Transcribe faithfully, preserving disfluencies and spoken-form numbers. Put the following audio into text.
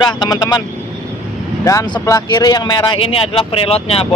Udah teman-teman. Dan sebelah kiri yang merah ini adalah preloadnya.